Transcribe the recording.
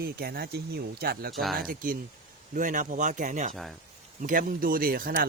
แกน่าจะหิวจัดแล้วก็น่าจะกินด้วยนะ เพราะว่าแกเนี่ย ใช่ มึงดูดิขนาด